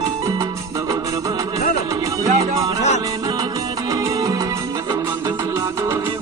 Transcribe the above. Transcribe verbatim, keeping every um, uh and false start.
दगोदर बजरिया में मारले नजरिया, अंगस मंगस लागो है।